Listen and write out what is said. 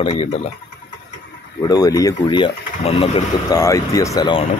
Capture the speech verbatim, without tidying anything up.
ഉണ്ടല്ലോ, ഇവിടെ വലിയ കുഴിയാണ്, മണ്ണൊക്കെ എടുത്ത് താഴ്ത്തിയ സ്ഥലമാണ്.